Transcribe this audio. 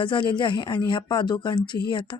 झालेली आहे आणि ह्या पादुकांचीही आता.